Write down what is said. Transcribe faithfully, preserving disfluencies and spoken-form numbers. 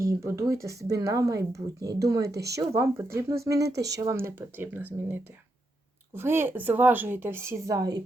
І будуєте собі на майбутнє. І думаєте, що вам потрібно змінити, що вам не потрібно змінити. Ви зважуєте всі за і